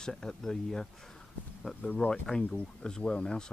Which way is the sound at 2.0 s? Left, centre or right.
Left.